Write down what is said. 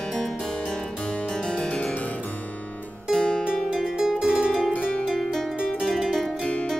(no speech)